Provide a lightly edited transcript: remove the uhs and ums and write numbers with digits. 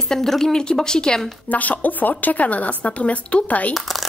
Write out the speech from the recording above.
Jestem drugim Milky Boxikiem. Nasze UFO czeka na nas, natomiast tutaj.